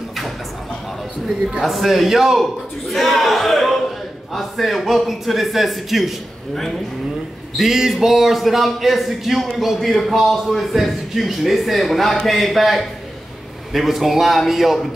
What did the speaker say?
Fuck, that's not my motto. I said, yo. I said, welcome to this execution. These bars that I'm executing gonna be the cause for this execution. They said when I came back, they was gonna line me up with